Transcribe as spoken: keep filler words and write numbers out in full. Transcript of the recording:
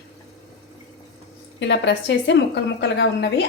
ఇలా ప్రెస్ చేస్తే ముక్కలు ముక్కలుగా ఉన్నవి.